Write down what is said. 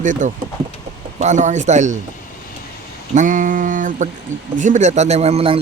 Dito. Paano ang style? Nang pag, siyempre taniman mo ng